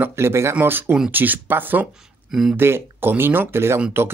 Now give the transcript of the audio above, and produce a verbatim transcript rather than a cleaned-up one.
Le pegamos un chispazo de comino que le da un toque.